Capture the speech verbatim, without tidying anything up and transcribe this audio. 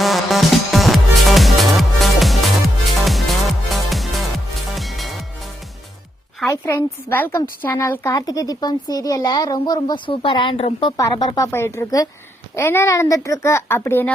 Hi friends, welcome to channel. Karthigai Deepam சீரியலில் ரொம்ப ரொம்ப சூப்பர் அண்ட் ரொம்ப பரபரப்பாக போயிட்டுருக்கு. என்ன நடந்துட்டுருக்கு அப்படின்னு.